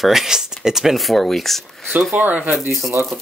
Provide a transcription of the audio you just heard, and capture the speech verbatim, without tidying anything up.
First. It's been four weeks. So far, I've had decent luck with